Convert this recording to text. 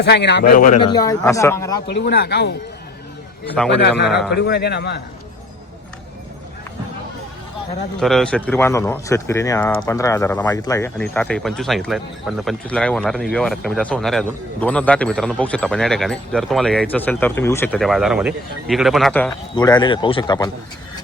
सांगेन. बरोबर आहे ना. थोडी गुन्हा का हो? सांगू दे त्यांना. थोडी गुन्हा दे ना मग. तर शेतकरी बांधवांनो, शेतकऱ्याने हा 15,000ला मागितला आहे आणि ताते 25 सांगितलं आहे, पण 25ला काय होणार नाही, व्यवहारात कमी जास्त होणार आहे अजून. दोनच दाते मित्रांनो, पाहू शकता आपण या ठिकाणी. जर तुम्हाला यायचं असेल तर तुम्ही येऊ शकता त्या बाजारामध्ये. इकडे पण आता जोडे आलेले आहेत, पाहू शकता आपण.